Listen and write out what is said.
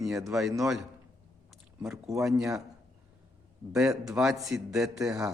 2.0, маркування B20DTH.